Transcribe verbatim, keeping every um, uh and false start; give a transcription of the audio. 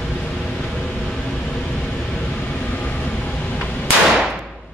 (no speech)